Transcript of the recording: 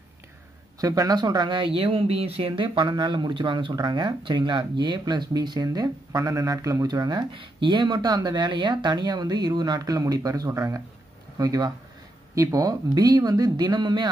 So இப்போ என்ன சொல்கிறாங்க, ஏவும் பியும் சேர்ந்து 12 நாளில் முடிச்சிருவாங்கன்னு சொல்கிறாங்க. சரிங்களா? ஏ ப்ளஸ் பி சேர்ந்து 12 நாட்களில் முடிச்சிருவாங்க. ஏ மட்டும் அந்த வேலையை தனியாக வந்து 20 நாட்களில் முடிப்பாருன்னு சொல்கிறாங்க. ஓகேவா? இப்போது பி வந்து தினமுமே